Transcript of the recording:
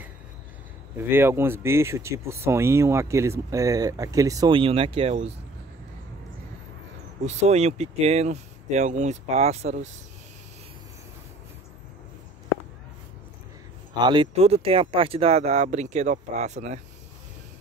Ver alguns bichos, tipo sonhinho, aquele sonhinho, né? Que é o sonhinho pequeno. Tem alguns pássaros. Ali tudo tem a parte da brinquedo praça, né?